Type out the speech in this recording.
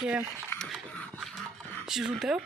Źródełko.